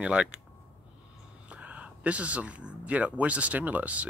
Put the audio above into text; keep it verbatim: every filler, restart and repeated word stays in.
You're like, this is, a, you know, where's the stimulus?